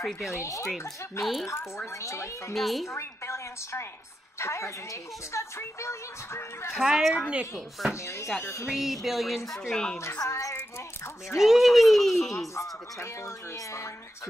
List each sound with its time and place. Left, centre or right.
0.2 s speech: left
1.2 s speech: centre
2.0 s a woman's voice: left
2.5 s speech: centre
2.9 s speech: left
6.8 s speech: centre
7.9 s speech: left
8.6 s speech: centre
9.5 s speech: centre
10.3 s speech: left
11.3 s speech: centre